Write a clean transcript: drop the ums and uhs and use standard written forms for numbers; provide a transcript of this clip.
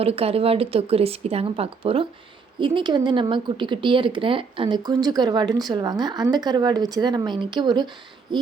ஒரு கருவாடு தொக்கு ரெசிபி தாங்க பார்க்க போகிறோம். இன்றைக்கி வந்து நம்ம குட்டி குட்டியாக இருக்கிற அந்த குஞ்சு கருவாடுன்னு சொல்லுவாங்க, அந்த கருவாடு வச்சு தான் நம்ம இன்றைக்கி ஒரு